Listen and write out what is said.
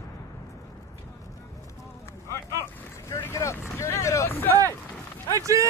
All right, up. Security, get up. Security, get up. Hey! Engineer!